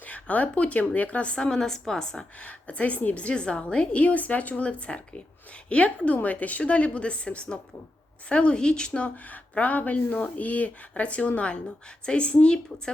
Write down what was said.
Але потім, якраз саме на Спаса, цей сніп зрізали і освячували в церкві. І як ви думаєте, що далі буде з цим снопом? Все логічно, правильно і раціонально. Цей сніп – це